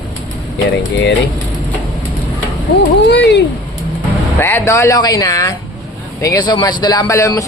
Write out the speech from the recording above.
Kering, kering. Uhuy! Red Doll, okay na? Thank you so much. Dol, ang balon mo.